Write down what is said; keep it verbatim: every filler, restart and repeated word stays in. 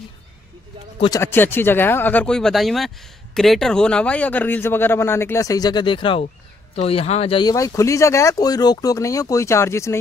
कुछ अच्छी अच्छी जगह है। अगर कोई बदायूं में क्रिएटर हो ना भाई, अगर रील्स वगैरह बनाने के लिए सही जगह देख रहा हो तो यहाँ आ जाइए भाई। खुली जगह है, कोई रोक टोक नहीं है, कोई चार्जेस नहीं।